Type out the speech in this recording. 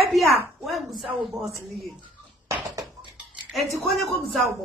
Ebi a woambusa wo boss no yie. Enti kɔ ne kɔbusa wo.